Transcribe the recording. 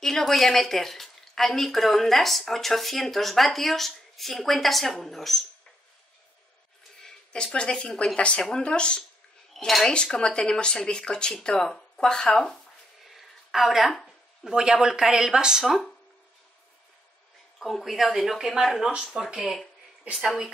Y lo voy a meter al microondas a 800 vatios, 50 segundos. Después de 50 segundos, ya veis cómo tenemos el bizcochito cuajao. Ahora voy a volcar el vaso, con cuidado de no quemarnos porque está muy